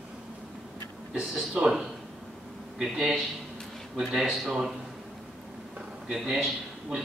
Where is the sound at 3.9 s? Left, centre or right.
Centre.